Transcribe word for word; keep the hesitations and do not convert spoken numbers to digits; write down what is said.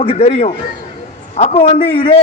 நமக்கு தெரியும். அப்போ வந்து இதே.